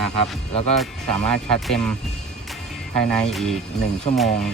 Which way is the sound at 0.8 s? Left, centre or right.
Centre.